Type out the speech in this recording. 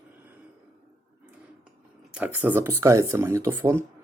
Так, все, запускається магнітофон.